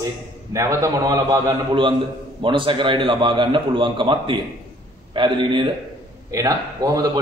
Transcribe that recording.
නැවත මොනවා ලබා ගන්න පුළුවන්ද? මොනොසැකරයිඩ් ලබා ගන්න පුළුවන්කමක් තියෙනවා. පැහැදිලි නේද? එහෙනම් කොහොමද?